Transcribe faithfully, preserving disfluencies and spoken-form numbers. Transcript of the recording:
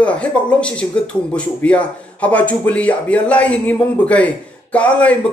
Hebak long si sing ke thung bu shu bia haba jubilee ya bia lai ngi mong bu kai ka ngai.